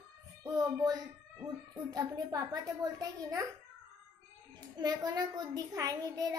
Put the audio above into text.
वो अपने पापा से बोलता है कि ना मेरे को ना कुछ दिखाई नहीं दे रहा।